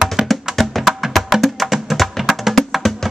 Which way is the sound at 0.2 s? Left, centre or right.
Centre.